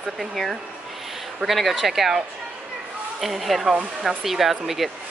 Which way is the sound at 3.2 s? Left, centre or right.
Centre.